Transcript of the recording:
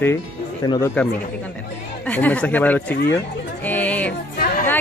Sí, se notó el cambio. Así que estoy contenta. Un mensaje para los chiquillos. Nada.